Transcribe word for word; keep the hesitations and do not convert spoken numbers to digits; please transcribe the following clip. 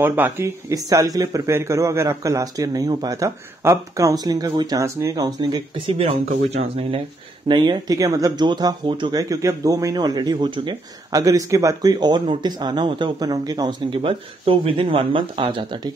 और बाकी इस साल के लिए प्रिपेयर करो अगर आपका लास्ट ईयर नहीं हो पाया था। अब काउंसलिंग का कोई चांस नहीं है, काउंसलिंग के किसी भी राउंड का कोई चांस नहीं है नहीं है, ठीक है। मतलब जो था हो चुका है, क्योंकि अब दो महीने ऑलरेडी हो चुके हैं। अगर इसके बाद कोई और नोटिस आना होता है ओपन राउंड के काउंसलिंग के बाद तो with in one month आ जाता, ठीक।